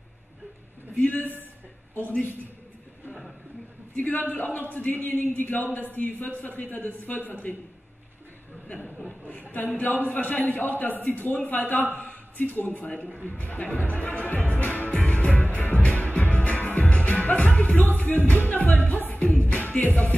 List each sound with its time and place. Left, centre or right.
0.9 s speech: left
3.1 s a sound: centre
4.0 s speech: left
8.8 s chuckle: centre
9.5 s speech: left
14.5 s music: left
18.3 s speech: left
19.0 s music: left